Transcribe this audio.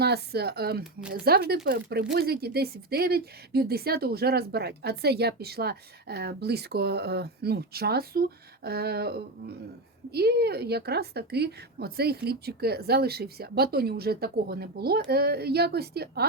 Нас завжди привозять десь в 9, пів десятого вже розбирать. А це я пішла близько ну, часу. І якраз таки оцей хлібчик залишився. Батонів вже такого не було якості, а